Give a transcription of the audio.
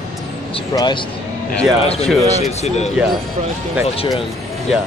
Surprised. Yeah, true. See the culture and